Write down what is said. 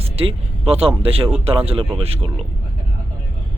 বাসটি প্রথম দেশের উত্তরাঞ্চলে প্রবেশ করলো।